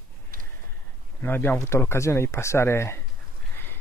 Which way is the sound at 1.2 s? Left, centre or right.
Left.